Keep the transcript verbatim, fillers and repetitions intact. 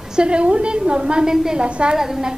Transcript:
Se reúnen normalmente en la sala de una